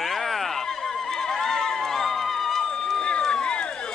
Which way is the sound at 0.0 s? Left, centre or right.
Centre.